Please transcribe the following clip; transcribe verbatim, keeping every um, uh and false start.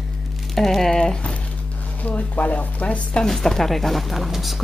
Eh, poi quale ho? Questa mi è stata regalata l'anno scorso.